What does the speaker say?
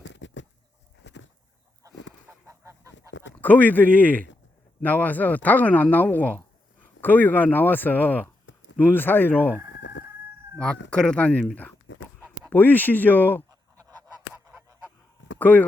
거위들이 나와서 닭은 안 나오고 거위가 나와서 눈 사이로 막 걸어 다닙니다. 보이시죠? 거위가.